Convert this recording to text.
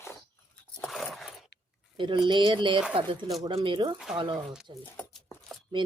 మీరు layer layer పద్ధతిలో కూడా మీరు ఫాలో అవ్వచ్చండి. మీ.